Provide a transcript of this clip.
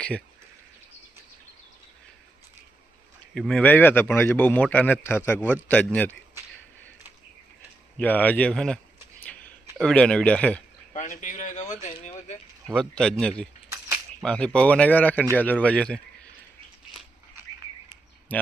છે. એ મેં વાવ્યા હતા, પણ હજી બહુ મોટા નથી થતા, વધતા જ નથી. જ્યાં આજે છે ને એવડ્યા ને એવડ્યા છે. પાણી પીવરાય તો વધે, નહીં વધે. વધતા જ નથી. માંથી પવન આવ્યા રાખે ને જ્યાં દરવાજેથી.